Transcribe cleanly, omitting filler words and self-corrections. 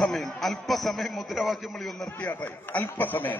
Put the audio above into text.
അല്പസമയം മുദ്രാവാക്യം വിളി ഒന്ന് നിർത്തിയാട്ടെ, അല്പസമയം.